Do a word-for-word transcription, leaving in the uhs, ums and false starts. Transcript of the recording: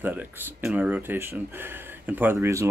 Synthetics in my rotation. And part of the reason